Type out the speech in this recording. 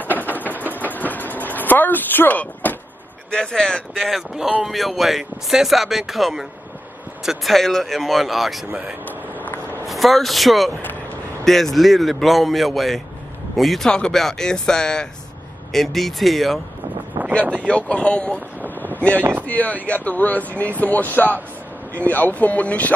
First truck that has blown me away since I've been coming to Taylor and Martin Auction, man. First truck that's literally blown me away. When you talk about insides and detail, you got the Yokohama. Now you got the rust. You need some more shocks. I will put more new shocks.